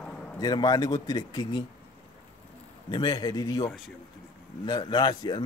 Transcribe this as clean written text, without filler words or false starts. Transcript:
Njĩrĩmani gũtirĩ kingi, nĩ meheririo. Na Russia.